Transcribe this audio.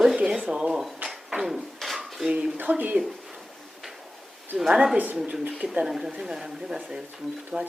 넓게 해서 좀 이 턱이 좀 완화됐으면 좀 좋겠다는 그런 생각을 한번 해봤어요. 좀 도와.